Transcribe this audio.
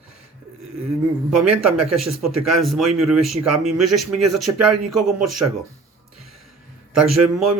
Pamiętam, jak ja się spotykałem z moimi rówieśnikami, my żeśmy nie zaczepiali nikogo młodszego. Także moim